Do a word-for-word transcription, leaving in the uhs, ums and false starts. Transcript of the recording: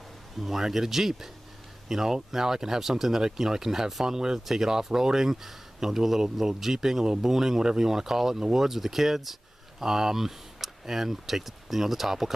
Why not get a Jeep? You know, now I can have something that I, you know, I can have fun with, take it off-roading, you know, do a little little jeeping, a little booning, whatever you want to call it, in the woods with the kids, um, and take the, you know, the top will come.